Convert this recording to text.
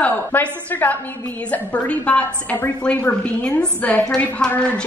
My sister got me these Bertie Bott's Every Flavor Beans, the Harry Potter